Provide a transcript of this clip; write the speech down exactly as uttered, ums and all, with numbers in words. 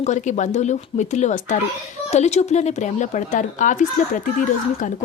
కొరికి బంధువులు, మిత్రులు వస్తారు. తొలిచూపులోనే ప్రేమలో పడతారు. ఆఫీస్లో ప్రతిదీ రోజు మీకు అనుకూలంగా.